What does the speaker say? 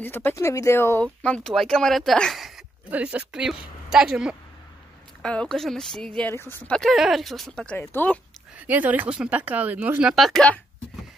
Je to pekné video, mám tu aj kamaráta, ktorý sa skrýva. Takže ukážeme si, kde je rýchlostná paka. Rýchlostná paka je tu. Nie je to rýchlostná paka, ale nožná paka.